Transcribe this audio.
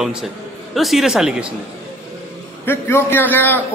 उनसे। तो serious allegation है। फिर क्यों किया गया?